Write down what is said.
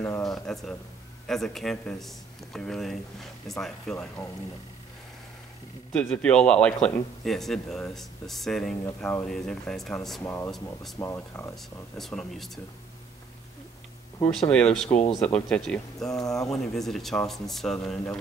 As a campus, it really is like, feel like home, you know. Does it feel a lot like Clinton? Yes, it does. The setting of how it is, everything's kind of small. It's more of a smaller college, so that's what I'm used to. Who were some of the other schools that looked at you? I went and visited Charleston Southern. That